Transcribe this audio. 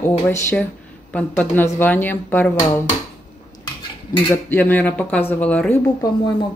Овощи под названием парвал. Я, наверное, показывала рыбу, по-моему.